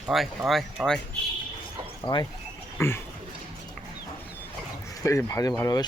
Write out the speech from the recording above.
আয় আয় আয় আয়। এই ভাজে ভালোভাবে।